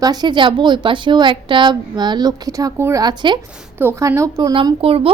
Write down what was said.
পাশে যাব, ওই পাশেও একটা লক্ষ্মী ঠাকুর আছে, তো ওখানেও প্রণাম করব।